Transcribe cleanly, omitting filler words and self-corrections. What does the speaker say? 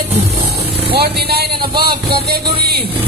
49 and above category.